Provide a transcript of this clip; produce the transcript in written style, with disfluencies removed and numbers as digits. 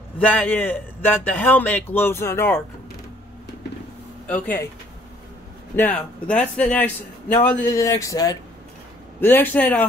That the helmet glows in the dark. Okay. Now, that's the next, now on to the next set. The next set I